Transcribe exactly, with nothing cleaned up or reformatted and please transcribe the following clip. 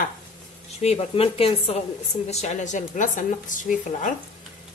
شوية برك، ما كان نقسم باش على جال البلاصة نقص شوية في العرض.